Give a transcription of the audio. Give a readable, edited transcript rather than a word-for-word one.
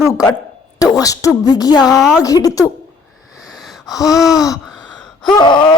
ಗಟ್ಟುವಷ್ಟು ಬಿಗಿಯಾಗಿ ಹಿಡಿತು. ಹಾ. ಹಾ.